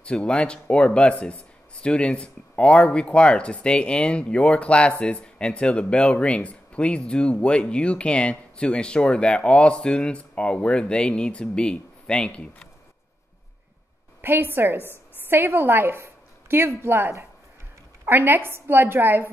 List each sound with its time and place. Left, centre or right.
0.0 s speech: centre
14.2 s a woman's voice: right
16.0 s chopping: right
18.0 s a woman's voice: right